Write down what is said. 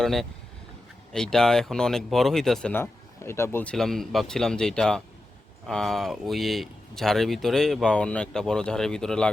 কারণে এইটা এখনো অনেক বড় হইতাছে না। এটা ভাবছিলাম যে এটা ওই ঝাড়ের ভিতরে বা অন্য একটা বড় ঝাড়ের ভিতরে।